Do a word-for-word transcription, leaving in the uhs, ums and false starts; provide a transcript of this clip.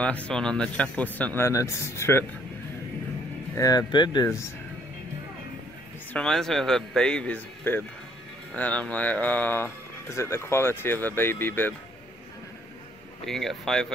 Last one on the Chapel Saint Leonard's trip. Yeah, bib is. This reminds me of a baby's bib. And I'm like, oh, is it the quality of a baby bib? You can get five.